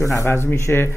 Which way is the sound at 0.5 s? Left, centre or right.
Left.